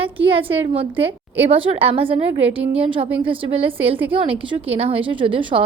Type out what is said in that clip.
কি আছে এর মধ্যে। এবছর অ্যামাজনের great Indian shopping ফেস্টিভ্যালের sell থেকে অনেক কিছু কেনা হয়েছে, যদিও সব।